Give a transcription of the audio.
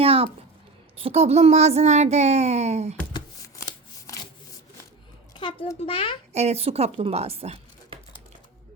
Yap. Su kaplumbağası nerede? Kaplumbağa. Evet, su kaplumbağası.